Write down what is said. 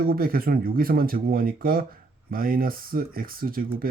제곱의 계수는 여기서만 제공하니까 마이너스 x제곱의.